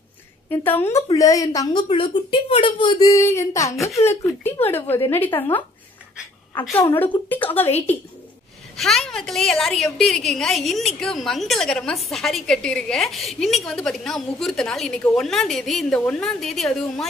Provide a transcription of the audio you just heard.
என் தங்க புள்ள, என் தங்க புள்ள குட்டி போட போகுது, என் தங்க புள்ள குட்டி போட போகுது. என்னடி தங்கம், அக்கா உன்னோட குட்டிக்காக வெயிட்டிங். ஹாய் மக்களே, எல்லாரும் எப்படி இருக்கீங்க? இன்னைக்கு மங்களகரமா சாரி கட்டியிருக்கேன். இன்னைக்கு வந்து பாத்தீங்கன்னா முகூர்த்த நாள். இன்னைக்கு 1ஆம் தேதி. இந்த 1ஆம் தேதி அதுவுமா.